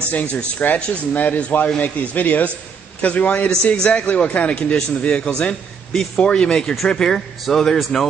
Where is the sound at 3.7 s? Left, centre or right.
Centre.